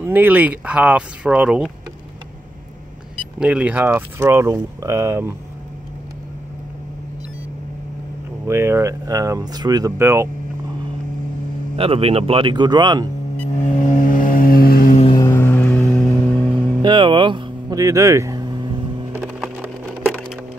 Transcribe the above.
Nearly half throttle. Nearly half throttle, where through the belt. That'd have been a bloody good run. Yeah, well, what do you do?